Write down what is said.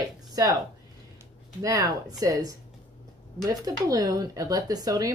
So now it says, lift the balloon and let the sodium